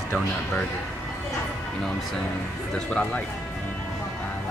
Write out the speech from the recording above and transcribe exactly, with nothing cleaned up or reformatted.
Donut burger. You know what I'm saying? That's what I like. Um, I